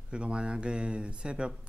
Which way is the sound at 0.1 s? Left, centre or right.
Right.